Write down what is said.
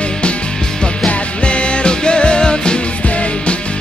For that little girl to stay.